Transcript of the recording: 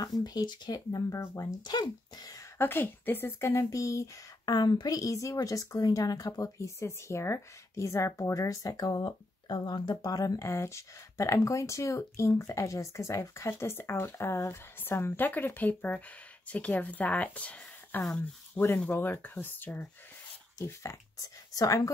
Mountain Page Kit number 110. Okay, this is gonna be pretty easy. We're just gluing down a couple of pieces here. These are borders that go along the bottom edge, but I'm going to ink the edges because I've cut this out of some decorative paper to give that wooden roller coaster effect. So I'm going